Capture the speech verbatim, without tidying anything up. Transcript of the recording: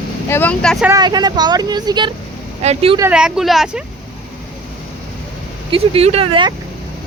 এবং তাছাড়া এখানে পাওয়ার মিউজিকের টিউটার র্যাকগুলো আছে, কিছু টিউটার র্যাক।